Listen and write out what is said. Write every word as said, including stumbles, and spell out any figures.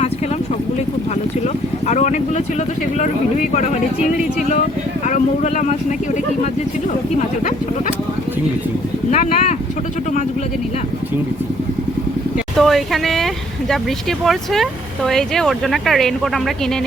মাছ খেলাম, সবগুলোই খুব ভালো ছিল। আরও অনেকগুলো ছিল, তো সেগুলোর ভিডিওই করা হয়নি। চিংড়ি ছিল, আরও মৌরলা মাছ নাকি ওটা কি মাছ যে ছিল, কি মাছ ওটা ছোটোটা? চিংড়ি, চিংড়ি। না না, ছোট ছোট মাছগুলো যে নিলাম। চিংড়ি, চিংড়ি। তো এখানে যা বৃষ্টি পড়ছে, তো এই যে ওর জন্য একটা রেনকোট আমরা কিনে।